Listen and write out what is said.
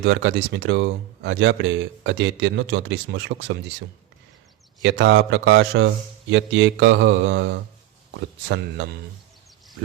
દ્વારકાધીશ મિત્રો, આજે આપણે અધ્યાય 13નો 34મો શ્લોક સમજીશું. યથા પ્રકાશ યત્યેકઃ કૃત્સન્નમ.